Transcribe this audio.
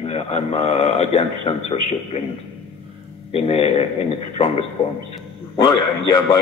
I'm against censorship in its strongest forms. Well, yeah, by